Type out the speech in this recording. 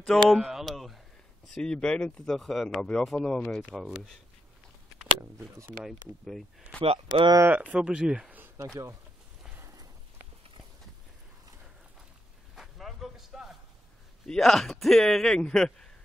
Tom. Ja, hallo. Zie je benen er toch? Nou, bij jou valt er wel mee trouwens. Ja, dit is mijn poepbeen. Maar veel plezier. Dankjewel. Maar heb ik ook een staart? Ja, tering.